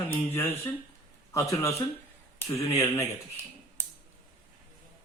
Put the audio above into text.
İncelesin, hatırlasın, sözünü yerine getirsin.